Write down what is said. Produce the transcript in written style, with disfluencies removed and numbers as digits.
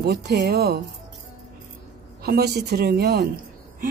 못해요. 한 번씩 들으면.